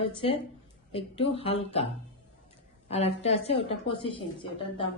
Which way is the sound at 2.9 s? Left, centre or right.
Centre.